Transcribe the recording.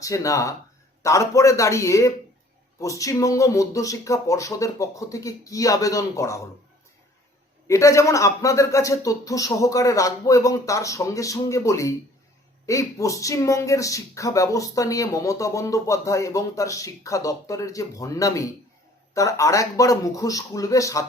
না, তারপরে দাঁড়িয়ে পশ্চিমবঙ্গ মধ্যশিক্ষা পর্ষদের পক্ষ থেকে কি আবেদন করা হলো, এটা যেমন আপনাদের কাছে তথ্য সহকারে রাখবো এবং তার সঙ্গে সঙ্গে বলি, এই পশ্চিমবঙ্গের শিক্ষা ব্যবস্থা নিয়ে মমতা বন্দ্যোপাধ্যায় এবং তার শিক্ষা দপ্তরের যে ভণ্ডামি, তার আর একবার মুখোশ খুলবে।